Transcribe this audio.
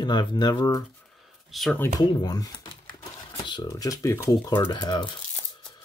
And I've never certainly pulled one. So just be a cool card to have.